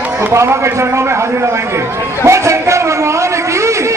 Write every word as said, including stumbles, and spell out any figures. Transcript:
तो बाबा के चरणों में हाजिरी लगाएंगे। वो शंकर भगवान की।